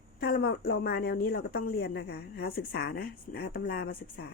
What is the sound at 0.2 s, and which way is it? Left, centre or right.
Speech, left.